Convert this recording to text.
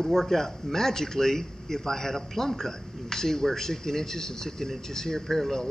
Would work out magically if I had a plumb cut. You can see where 16 inches and 16 inches here parallel.